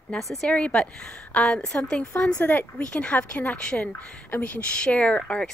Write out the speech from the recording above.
necessary, but something fun so that we can have connection and we can share our